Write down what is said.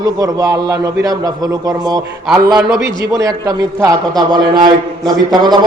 করব, আল্লাহ নবীর আমরা ফলো করব। আল্লাহ নবী জীবনে একটা মিথ্যা কথা বলে নাই, না মিথ্যা কথা?